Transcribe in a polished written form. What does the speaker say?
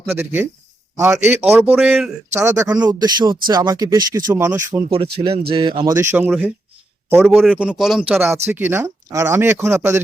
আপনাদেরকে। আর এই অরবরের চারা দেখানোর উদ্দেশ্য হচ্ছে, আমাকে বেশ কিছু মানুষ ফোন করেছিলেন যে আমাদের সংগ্রহে অরবরের কোনো কলম চারা আছে কিনা। আর আমি এখন আপনাদের